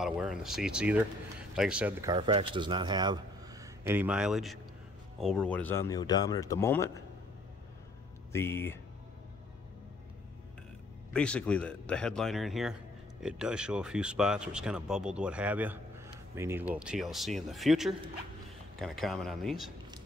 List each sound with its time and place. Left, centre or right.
0.0 s a man's voice: centre
8.3 s speech: centre
11.1 s speech: centre